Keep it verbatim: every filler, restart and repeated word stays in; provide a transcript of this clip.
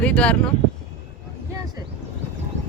હરિદ્વારનો. ક્યાં છે?